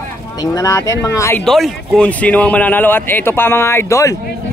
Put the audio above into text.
Tingnan natin mga idol kung sino ang mananalo. At ito pa mga idol.